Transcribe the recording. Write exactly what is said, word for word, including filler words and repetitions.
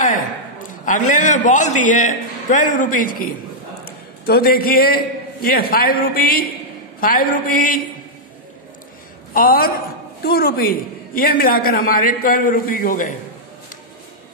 है। अगले में बॉल दी है ट्वेल्व रुपीज की, तो देखिए ये five rupees, five rupees और टू रुपीज, ये मिलाकर हमारे ट्वेल्व रुपीज हो गए।